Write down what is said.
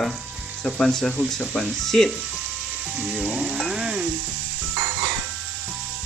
Sa pansahog sa pansit. Yun. Yan.